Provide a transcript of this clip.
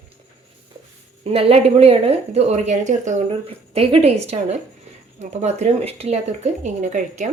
നല്ല അടിപൊളിയാണ്. ഇത് ഒറിഗാനോ ചേർത്തത് കൊണ്ട് ഒരു പ്രത്യേക ടേസ്റ്റാണ്. അപ്പോൾ മധുരം ഇഷ്ടമില്ലാത്തവർക്ക് ഇങ്ങനെ കഴിക്കാം.